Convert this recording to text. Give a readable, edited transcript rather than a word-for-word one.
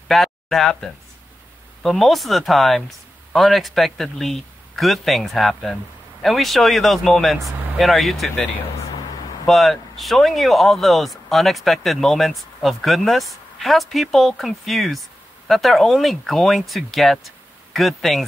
Bad happens. But most of the times, unexpectedly good things happen. And we show you those moments in our YouTube videos. But showing you all those unexpected moments of goodness has people confused that they're only going to get good things.